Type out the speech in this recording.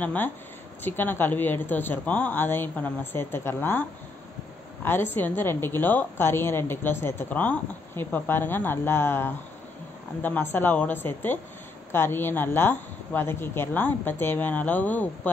நம்ம சிக்கனை கழுவி எடுத்து வச்சுருக்கோம், அதையும் இப்போ நம்ம சேர்த்துக்கலாம். அரிசி வந்து 2 கிலோ, கறியும் 2 கிலோ சேர்த்துக்கிறோம். இப்போ பாருங்கள், நல்லா அந்த மசாலாவோடு சேர்த்து கறியை நல்லா வதக்கிக்கிறலாம். இப்போ தேவையான அளவு உப்பு.